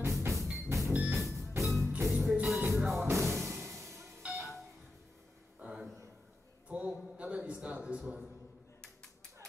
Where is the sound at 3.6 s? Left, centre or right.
Right.